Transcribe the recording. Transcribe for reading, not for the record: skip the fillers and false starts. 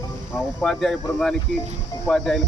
మా ఉపాధ్యాయ బృందానికి, ఉపాధ్యాయుల.